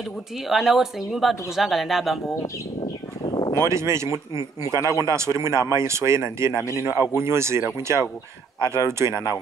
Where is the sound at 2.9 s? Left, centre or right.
Left.